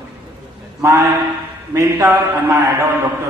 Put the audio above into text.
My mentor and my idol, Dr.